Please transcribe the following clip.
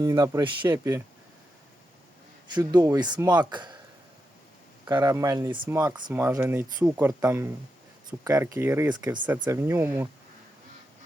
На прищепі. Чудовий смак, карамельний смак, смажений цукор, там цукерки і риски, все це в ньому.